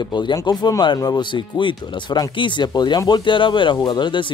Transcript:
Que podrían conformar el nuevo circuito. Las franquicias podrían voltear a ver a jugadores del